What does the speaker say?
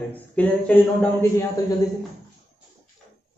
Clear है? चलिए note down कीजिए यहाँ तक जल्दी से।